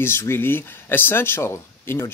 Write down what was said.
Is really essential in your